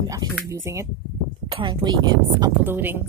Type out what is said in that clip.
I'm actually using it. Currently, it's uploading.